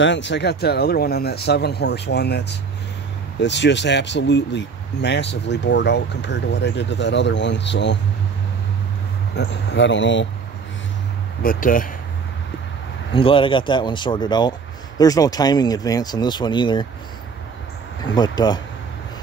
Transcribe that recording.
I got that other one on that 7 horse one that's just absolutely massively bored out compared to what I did to that other one. So I don't know, but I'm glad I got that one sorted out. There's no timing advance on this one either, but.